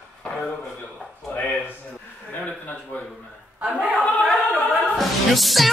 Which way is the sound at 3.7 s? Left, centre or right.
Right.